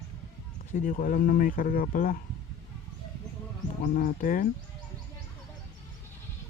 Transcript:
Kasi di ko alam na may karga pala. Bukan natin.